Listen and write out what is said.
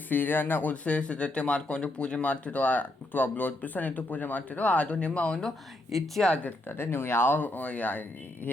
ಸೀರೆಯನ್ನು ಉಡಿಸಿ ಸಿದ್ಧತೆ ಮಾಡಿಕೊಂಡು ಪೂಜೆ ಮಾಡ್ತಿರೋ ಅಥವಾ ಬ್ಲೌಸ್ ಪೀಸನ್ನು ಇಟ್ಟು ಪೂಜೆ ಮಾಡ್ತಿರೋ, ಅದು ನಿಮ್ಮ ಒಂದು ಇಚ್ಛೆ ಆಗಿರ್ತದೆ. ನೀವು ಯಾವ.